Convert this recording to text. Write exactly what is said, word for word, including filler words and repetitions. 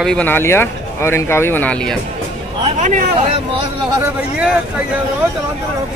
भी बना लिया और इनका भी बना लिया।